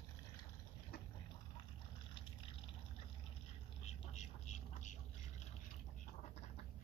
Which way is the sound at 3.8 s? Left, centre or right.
Left.